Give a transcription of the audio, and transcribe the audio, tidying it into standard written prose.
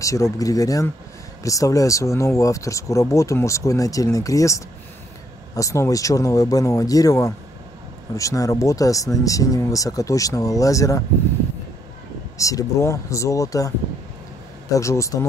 Сероп Григорян. Представляю свою новую авторскую работу «Мужской нательный крест». Основа из черного эбенового дерева. Ручная работа с нанесением высокоточного лазера. Серебро, золото. Также установлено.